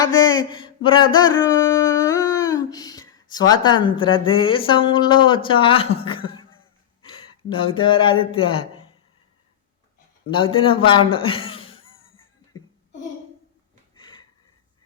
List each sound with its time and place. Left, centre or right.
0.2 s a sound: centre
7.5 s speech: centre
10.2 s a man's voice: centre
11.9 s music: left